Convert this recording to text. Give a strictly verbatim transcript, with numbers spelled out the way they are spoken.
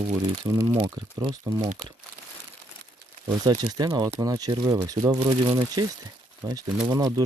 Говорю, воно мокре, просто мокре. Оця частина, от вона червива. Сюди вроді воно чисте, бачите, але вона дуже.